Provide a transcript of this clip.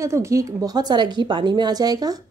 तो घी, बहुत सारा घी पानी में आ जाएगा।